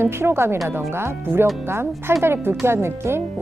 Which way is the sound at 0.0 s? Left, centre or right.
Right.